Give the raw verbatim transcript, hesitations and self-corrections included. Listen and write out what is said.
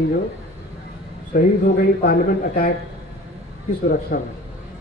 जो शहीद हो गई पार्लियामेंट अटैक की सुरक्षा में।